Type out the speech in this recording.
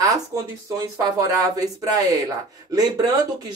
As condições favoráveis para ela. Lembrando que